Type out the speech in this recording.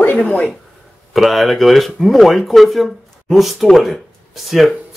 Или мой? Правильно говоришь, мой кофе. Ну что ли, всех.